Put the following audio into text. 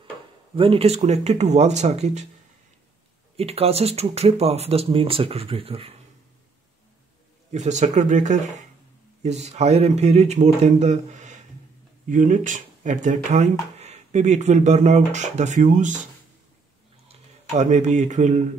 When it is connected to wall socket, it causes to trip off the main circuit breaker. If the circuit breaker is higher amperage more than the unit at that time, maybe it will burn out the fuse, or maybe it will